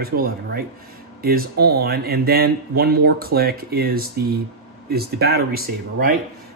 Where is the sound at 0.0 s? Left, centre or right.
Right.